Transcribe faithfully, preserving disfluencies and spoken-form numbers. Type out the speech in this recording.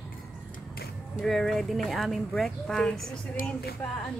Ready na yung aming breakfast. Presidente pa, ano.